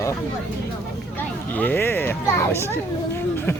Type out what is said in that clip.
한번 눌러볼까요? 예, 한번 가보시죠.